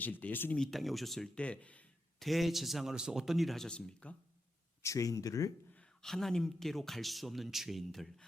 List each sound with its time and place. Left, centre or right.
0.0 s speech: left
0.7 s speech: centre
1.4 s speech: left
2.1 s speech: centre
3.7 s speech: centre
4.8 s speech: left
6.0 s speech: centre